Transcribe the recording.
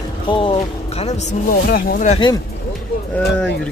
Xo'p, qani, bismillahir rohmanir rohim.